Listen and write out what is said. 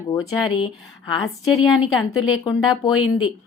గోచారి ఆశ్చర్యానికి అంతులేకుండా పోయింది.